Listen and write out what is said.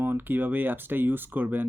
কীভাবে এই অ্যাপসটা ইউজ করবেন।